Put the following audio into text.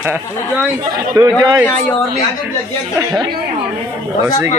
Two joints. Two joints. Yorme. O sige.